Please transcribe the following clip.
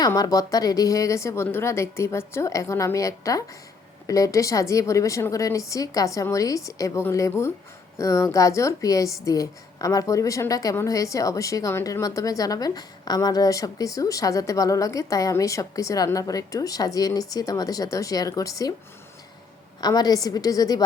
আমার ভর্তা রেডি হয়ে গেছে বন্ধুরা, দেখতেই পাচ্ছ। এখন আমি একটা প্লেটে সাজিয়ে পরিবেশন করে নিচ্ছি কাঁচামরিচ এবং লেবু, গাজর, পেঁয়াজ দিয়ে। আমার পরিবেশনটা কেমন হয়েছে অবশ্যই কমেন্টের মাধ্যমে জানাবেন। আমার সব কিছু সাজাতে ভালো লাগে, তাই আমি সব কিছু রান্নার পর একটু সাজিয়ে নিচ্ছি, তোমাদের সাথেও শেয়ার করছি। আমার রেসিপিটি যদি